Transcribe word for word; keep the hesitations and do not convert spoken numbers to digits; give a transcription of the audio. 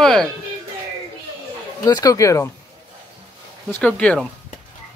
What? Let's go get them. Let's go get them.